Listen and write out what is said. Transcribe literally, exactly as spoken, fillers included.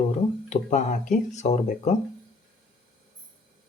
ತುಪ್ಪ ಹಾಕಿ ಸವರಬೇಕು.